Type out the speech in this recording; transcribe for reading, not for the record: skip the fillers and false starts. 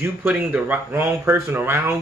You putting the wrong person around.